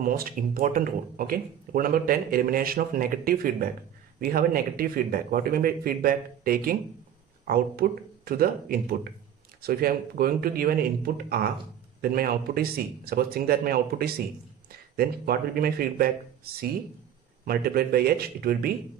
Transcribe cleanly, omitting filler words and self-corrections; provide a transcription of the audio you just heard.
Most important rule. Okay, rule number 10, elimination of negative feedback. We have a negative feedback. What do you mean by feedback? Taking output to the input. So if I am going to give an input R, then my output is C. Suppose think that my output is C, then what will be my feedback? C multiplied by H, it will be